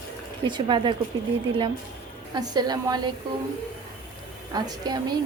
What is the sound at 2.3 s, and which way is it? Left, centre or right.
Speech, centre.